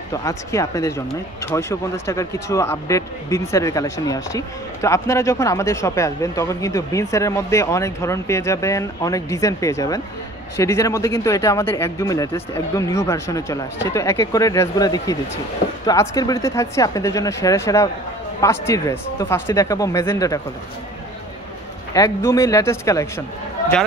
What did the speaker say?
তো আজকে আপনাদের জন্য 650 টাকার কিছু আপডেট বিনসারের কালেকশন নিয়ে আসছি। তো আপনারা যখন আমাদের শপে আসবেন তখন কিন্তু বিনসারের মধ্যে অনেক ধরন পেয়ে যাবেন, অনেক ডিজাইন পেয়ে যাবেন। সেই ডিজাইনের মধ্যে কিন্তু এটা আমাদের একদমই লেটেস্ট, একদম নিউ ভার্সনে চলে আসছে। তো এক এক করে ড্রেসগুলো দেখিয়ে দিচ্ছি। তো আজকের ভিডিওতে থাকছে আপনাদের জন্য সেরা সেরা 5টি ড্রেস। তো ফার্স্টে দেখাবো মেজেন্ডাটা খোলা, একদমই লেটেস্ট কালেকশন। যারা